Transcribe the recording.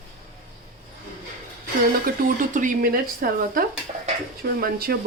చూడండి, ఒక 2 to 3 minutes తర్వాత చూడండి మంచిగా.